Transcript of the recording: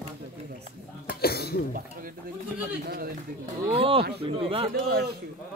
ও পিন্টুদা।